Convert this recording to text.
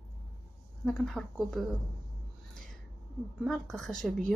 هنا كنحركو بمعلقه خشبيه.